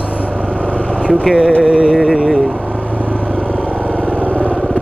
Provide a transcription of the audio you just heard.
休憩。